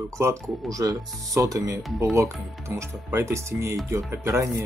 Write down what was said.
Кладку уже сотыми блоками, потому что по этой стене идет опирание.